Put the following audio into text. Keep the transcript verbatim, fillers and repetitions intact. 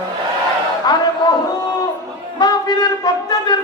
আরে বহু মাহফিলের বক্তাদের।